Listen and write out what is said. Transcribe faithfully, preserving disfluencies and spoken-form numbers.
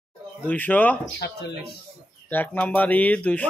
দুইশো সাতচল্লিশ। এক নাম্বার ই দুইশো।